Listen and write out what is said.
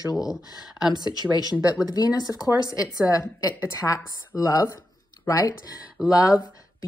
Situation. But with Venus, of course, it attacks love, right? Love,